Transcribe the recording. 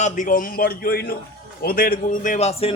দিগম্বর জৈন, ওদের গুরুদেব আছেন।